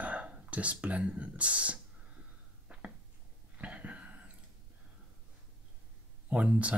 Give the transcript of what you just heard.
Des Blendens. Und